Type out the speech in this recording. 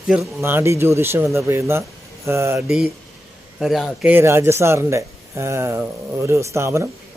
നാഡി ജ്യോതിഷം എന്ന് പറയുന്ന കെ രാജസാറിന്റെ ഒരു സ്ഥാപനം.